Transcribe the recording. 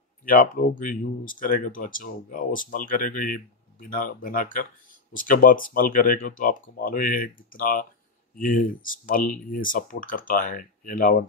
ये आप लोग यूज़ करेगा तो अच्छा होगा। वो स्मेल करेगा ये बिना बनाकर, उसके बाद स्मेल करेगा तो आपको मालूम है कितना ये स्मेल ये सपोर्ट करता है ये लावेंडर।